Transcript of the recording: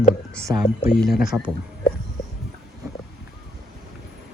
หมด 3 ปีแล้วนะครับผม